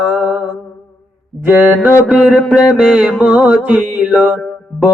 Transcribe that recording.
যে নবীর প্রেমে মজিল।